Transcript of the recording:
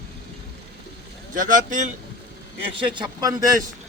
जगातील 156 देश.